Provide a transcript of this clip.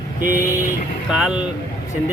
की काल शिंदे.